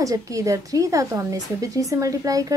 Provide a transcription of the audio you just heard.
जबकि इधर 3 था तो हमने इसमें भी 3 से मल्टीप्लाई कर।